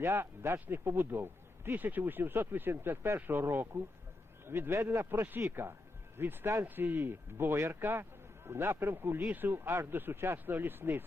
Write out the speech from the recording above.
Для дачних побудов. 1881 року відведена просіка від станції Боярка у напрямку лісу аж до сучасного лісництва.